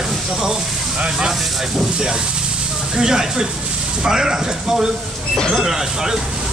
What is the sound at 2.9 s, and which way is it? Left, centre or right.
Speech, centre.